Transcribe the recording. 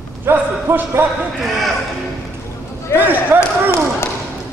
Justin, push back into him. Finish, cut through.